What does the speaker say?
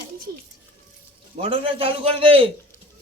মোটরটা চালু করে দে।